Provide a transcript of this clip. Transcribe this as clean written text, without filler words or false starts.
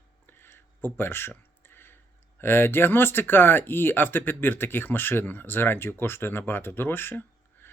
По-перше, діагностика і автопідбір таких машин з гарантією коштує набагато дорожче.